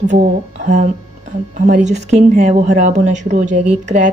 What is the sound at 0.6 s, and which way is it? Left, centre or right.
A woman's voice, right.